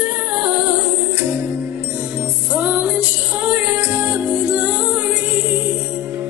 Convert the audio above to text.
Falling short of the glory.